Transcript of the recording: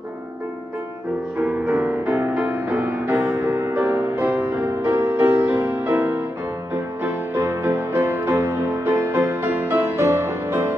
(no speech)